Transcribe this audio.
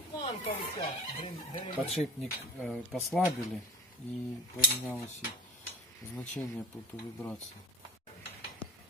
Подшипник послабили и поменялось значение по вибрации.